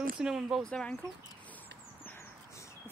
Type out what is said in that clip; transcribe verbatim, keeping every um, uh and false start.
So no one rolls their ankle.